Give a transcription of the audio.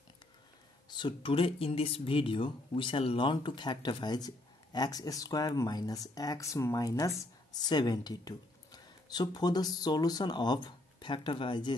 So today in this video we shall learn to factorize x square minus x minus 72. So for the solution of factorization.